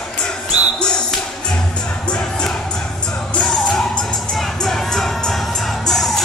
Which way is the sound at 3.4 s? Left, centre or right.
Centre.